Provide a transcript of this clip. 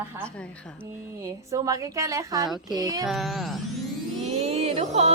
ใช่ค่ะ นี่ซูมมาใกล้ๆเลยค่ะ โอเคค่ะ นี่ทุกค